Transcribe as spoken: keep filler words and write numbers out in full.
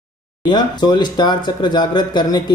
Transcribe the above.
Soul star चक्र जागृत करने के।